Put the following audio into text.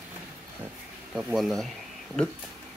Carbon Đức.